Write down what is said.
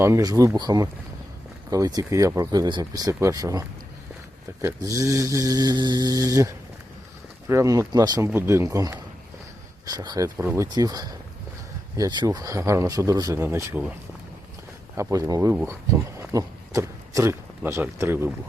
А між вибухами, коли тільки я прокинувся після першого, таке жжжж. Прямо над нашим будинком шахед пролетів. Я чув, гарно, що дружина не чула. А потім вибух, там, ну, три, на жаль, три вибухи.